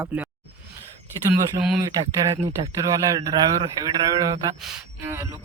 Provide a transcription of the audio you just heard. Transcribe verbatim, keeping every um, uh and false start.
आपल्या. तिथून बसलो मग मी ट्रॅक्टरात. ट्रॅक्टरवाला driver heavy driver होता. लोक.